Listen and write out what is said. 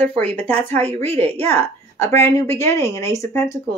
For you, but that's how you read it. Yeah, a brand new beginning, an Ace of Pentacles.